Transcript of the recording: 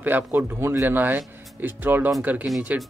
पे आपको ढूंढ लेना है, स्क्रॉल डाउन करके नीचे।